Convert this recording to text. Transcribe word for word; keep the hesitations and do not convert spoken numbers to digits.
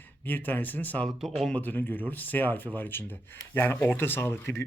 Bir tanesinin sağlıklı olmadığını görüyoruz. S harfi var içinde. Yani orta sağlıklı bir.